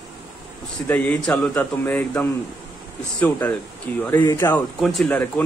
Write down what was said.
सीधा यही चालू था। तो मैं एकदम इससे उठा कि अरे ये क्या, कौन चिल्ला रहा है, कौन।